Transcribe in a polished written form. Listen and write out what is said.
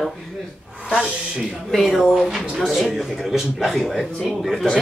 Tal. Sí, pero no sé. Yo es que creo que es un plagio, ¿eh? Sí, Directamente.